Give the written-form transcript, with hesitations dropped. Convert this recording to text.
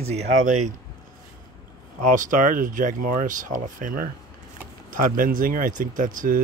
How they all-stars. There's Jack Morris, Hall of Famer. Todd Benzinger, I think that's